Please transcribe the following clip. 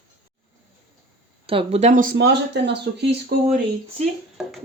Так, будемо смажити на сухій сковорідці.